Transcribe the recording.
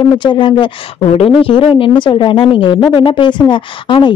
ஆரம்பிச்சிடுறாங்க. உடனே ஹீரோயின் என்ன சொல்றான்னா, நீங்க என்ன வேணா பேசுங்க, ஆனா